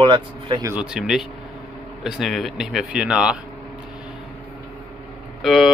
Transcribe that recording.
Vorletzten Fläche so ziemlich. Ist nicht mehr viel nach.